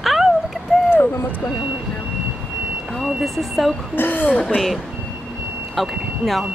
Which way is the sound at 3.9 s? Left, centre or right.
Left.